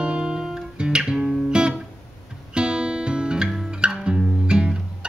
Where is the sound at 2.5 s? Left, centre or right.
Centre.